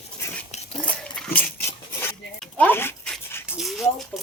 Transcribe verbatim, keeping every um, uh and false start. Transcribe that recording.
Ah?